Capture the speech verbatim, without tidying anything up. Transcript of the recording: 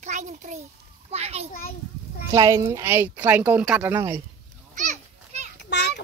ខ្លែងខ្ញុំត្រីខ្វាយ ខ្លែងឯកខ្លែងកូនកាត់អាហ្នឹងឯង ក្បាល។